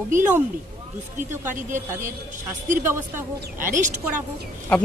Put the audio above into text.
অবিলম্বে দুষ্কৃতকারীদের তাদের শাস্তির ব্যবস্থা হোক, অ্যারেস্ট করা হোক।